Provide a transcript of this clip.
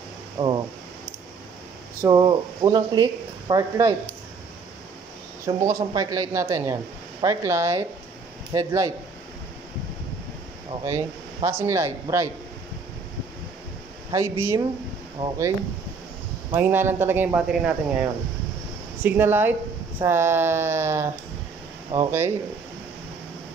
Oh. So, unang click, park light. So, bukas ang park light natin, yan. Park light, headlight. Okay. Passing light, bright. High beam, okay. Mahina lang talaga yung battery natin ngayon. Signal light sa, okay.